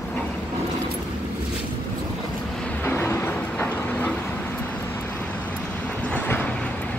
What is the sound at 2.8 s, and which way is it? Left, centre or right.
Vehicle, left.